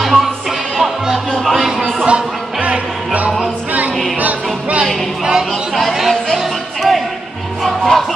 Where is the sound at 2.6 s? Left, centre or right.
Right.